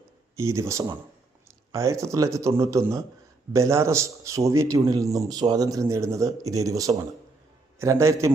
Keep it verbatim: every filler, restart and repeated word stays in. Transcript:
ഈ ദിവസമാണ്. ആയിരത്തി തൊള്ളായിരത്തി തൊണ്ണൂറ്റൊന്ന് ബെലാറസ് സോവിയറ്റ് യൂണിയനിൽ നിന്നും സ്വാതന്ത്ര്യം നേടുന്നത് ഇതേ ദിവസമാണ്. രണ്ടായിരത്തി.